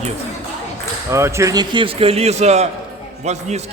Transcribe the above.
Черняхівська Ліза, Возницький.